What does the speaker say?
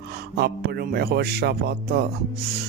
അപ്പോഴും യെഹോശാഫാത്ത്.